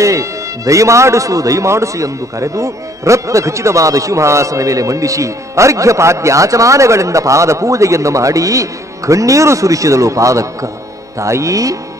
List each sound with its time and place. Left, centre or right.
0.0 s speech: right